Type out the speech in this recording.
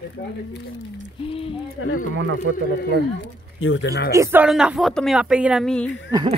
Tomó una foto a la playa. Y usted nada. Y solo una foto me iba a pedir a mí.